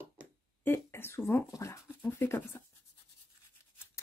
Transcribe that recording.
Et souvent, voilà, on fait comme ça.